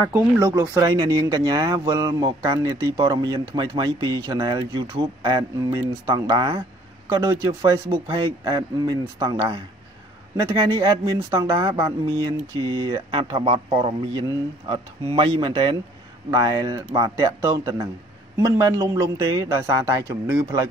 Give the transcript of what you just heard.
គមលោកលោកស្រីអ្នកនាងកញ្ញាវិលមកកាន់នាទីព័ត៌មានថ្មីៗពី Channel YouTube Admin Standard ក៏ដូចជា Facebook Page Admin Standard។ នៅថ្ងៃនេះ Admin Standard បានមានជាអត្ថបទព័ត៌មានថ្មីមែនទែនដែលបាទតាក់ទងទៅនឹងមិនមែនលំលំទេដោយសារតែជំនឿផ្លូវ។